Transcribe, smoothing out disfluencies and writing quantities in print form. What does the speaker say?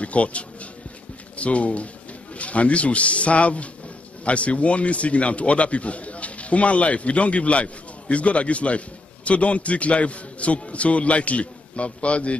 The court. So, and this will serve as a warning signal to other people. Human life, we don't give life. It's God that gives life. So don't take life so lightly. Of course, the